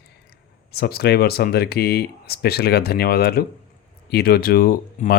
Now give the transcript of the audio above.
Subscribers అందరికీ స్పెషల్గా ధన్యవాదాలు. ఈరోజు మా